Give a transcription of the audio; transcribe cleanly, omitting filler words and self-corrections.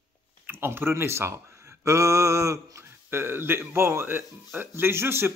On prenait ça. Bon, les jeux, c'est.